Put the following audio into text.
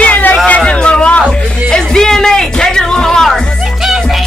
DNA Kendrick Lamar. It's DNA Kendrick Lamar.